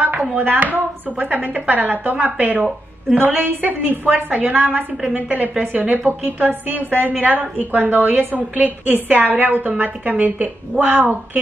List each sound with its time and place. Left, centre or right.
0.4 s a woman's voice: right